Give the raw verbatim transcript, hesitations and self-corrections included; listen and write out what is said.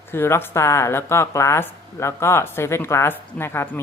คือ Rockstar แล้วก็ Glass แล้วก็ Seven Glass นะครับ